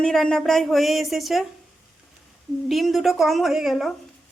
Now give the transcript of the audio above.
রান্না প্রায় হয়ে এসেছে। ডিম দুটো কম হয়ে গেল।